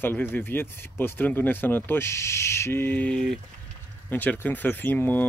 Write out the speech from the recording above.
Salveze vieți, păstrându-ne sănătoși și încercând să fim